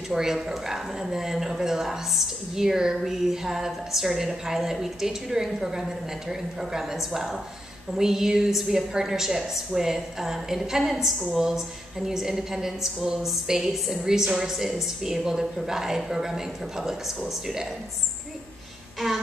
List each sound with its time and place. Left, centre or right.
0.1 s speech: centre
18.9 s music: centre